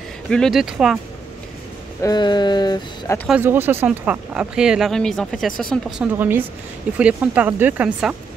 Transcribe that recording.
Le lot de 3 à 3,63 € après la remise. En fait, il y a 60% de remise. Il faut les prendre par deux comme ça.